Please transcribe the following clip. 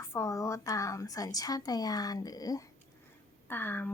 Follow ตามสัญชาตญาณหรือ ตาม